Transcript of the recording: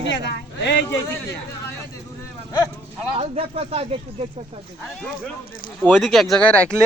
ওইদিকে এক জায়গায় রাখলে।